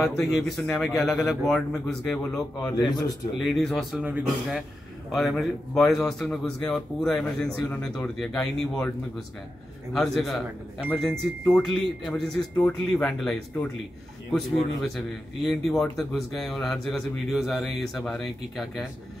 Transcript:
तो ये भी सुनने में कि अलग अलग वार्ड में घुस गए वो लोग और लेडीज हॉस्टल में भी घुस गए और बॉयज़ हॉस्टल में घुस गए और पूरा इमरजेंसी उन्होंने तोड़ दिया। गाइनी वार्ड में घुस गए, हर जगह emergency totally vandalise, totally कुछ भी नहीं बचे हुए। ENT ward तक घुस गए और हर जगह से वीडियोस आ रहे हैं, ये सब आ रहे हैं कि क्या क्या है।